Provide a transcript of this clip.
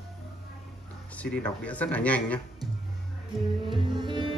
CD đọc đĩa rất là nhanh nhá.